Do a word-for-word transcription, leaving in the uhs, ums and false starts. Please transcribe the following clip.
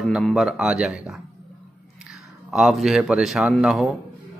Number आ जाएगा। आप जो है परेशान ना हो।